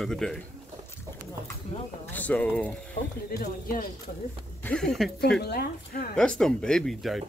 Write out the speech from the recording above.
Another day. So hopefully they don't judge, because this is from last time. That's them baby diapers.